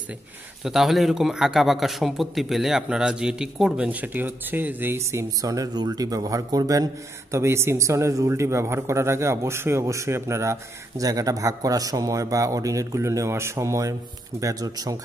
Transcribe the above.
তো তাহলে এরকম আঁকা বাঁকা সম্পত্তি পেলে আপনারা যেটি করবেন সেটি হচ্ছে যে এই সিম্পসনের রুলটি ব্যবহার করবেন। তবে এই সিম্পসনের রুলটি ব্যবহার করার আগে অবশ্যই অবশ্যই আপনারা জায়গাটা ভাগ করার সময় বা অর্ডিনেটগুলো নেওয়ার সময়, বেজোড় সংখ্যা।